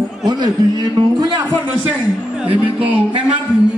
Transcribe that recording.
Ó lè bí yín nú. Kúnlé Afod ló ṣẹ̀yìn. Èmi kọ́ o. Ẹ má bínú.